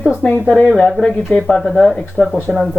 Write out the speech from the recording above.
ಸ್ನೇಹಿತರೆ, ವ್ಯಾಘ್ರಗೀತೆ ಪಾಠದ extra question answer.